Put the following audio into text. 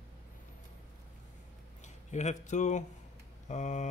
You have two.